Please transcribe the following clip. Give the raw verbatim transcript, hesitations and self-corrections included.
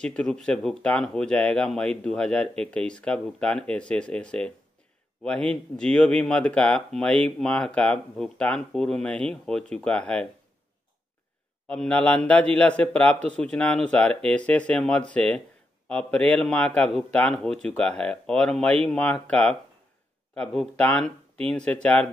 निश्चित रूप से भुगतान हो जाएगा मई दो हज़ार इक्कीस का भुगतान S S A से। वहीं जियो भी मद का मई माह का भुगतान पूर्व में ही हो चुका है। अब नालंदा जिला से प्राप्त सूचना अनुसार S S A मद से अप्रैल माह का भुगतान हो चुका है और मई माह का का भुगतान तीन से चार।